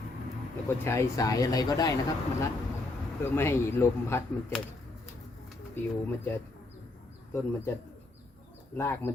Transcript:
แล้วก็ใช้สายอะไรก็ได้นะครับมารัดเพื่อไม่ให้ลมพัดมันจะ ปลิวมันจะ ต้นมันจะ รากมัน